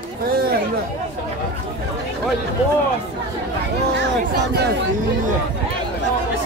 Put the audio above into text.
Perna. Oi, de fome. Oi, panelinha.